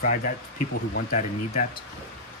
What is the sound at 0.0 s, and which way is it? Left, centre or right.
Speech, left.